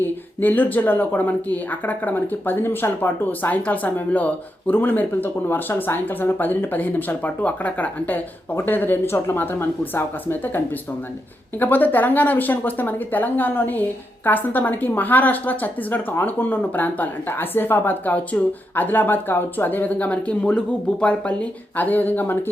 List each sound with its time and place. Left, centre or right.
0.0 s speech: left
11.6 s speech: left